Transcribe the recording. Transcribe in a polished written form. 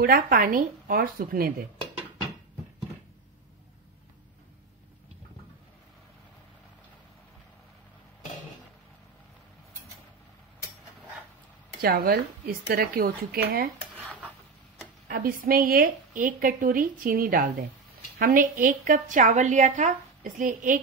थोड़ा पानी और सूखने दें। चावल इस तरह के हो चुके हैं। अब इसमें ये 1 कटोरी चीनी डाल दें। हमने 1 कप चावल लिया था, इसलिए 1